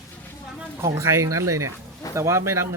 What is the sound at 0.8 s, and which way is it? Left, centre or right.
Speech, right.